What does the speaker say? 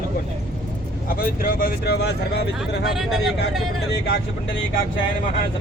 అపవిత్రో పవిత్రో వా సర్వవిష్ణుగ్రహ పుండరీకాక్ష పుండరీకాక్ష పుండరీకాక్షాయ నమః.